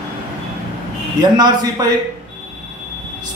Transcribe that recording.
ఎన్ఆర్సీపై.